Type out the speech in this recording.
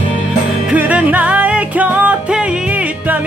그대 나의 곁에 있다면.